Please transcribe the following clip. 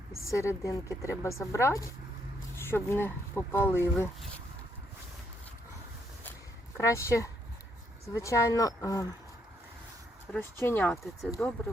Із серединки треба забрати, щоб не попалили. Краще, звичайно, розчиняти це добре.